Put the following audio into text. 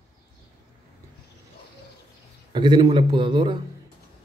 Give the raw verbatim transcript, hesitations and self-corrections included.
Aquí tenemos la podadora.